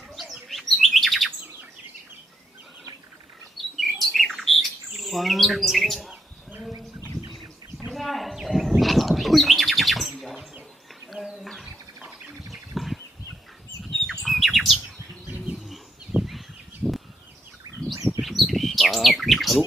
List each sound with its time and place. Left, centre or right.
0.2 s chirp: centre
3.8 s bird: centre
4.9 s chirp: centre
7.9 s bird: centre
12.5 s bird: centre
14.2 s bird: centre
16.1 s bird: right
16.8 s a sound: centre
18.2 s bird: centre